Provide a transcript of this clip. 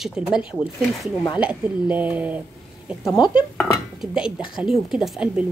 الملح والفلفل ومعلقة الطماطم، وتبداي تدخليهم كده في قلب.